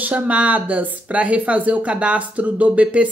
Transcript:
Chamadas para refazer o cadastro do BPC.